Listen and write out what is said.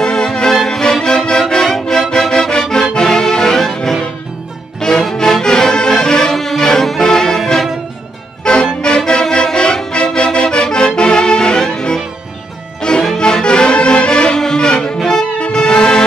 (no speech)